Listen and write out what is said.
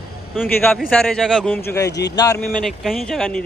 क्योंकि काफ़ी सारे जगह घूम चुका है जी, इतना आर्मी मैंने कहीं जगह नहीं।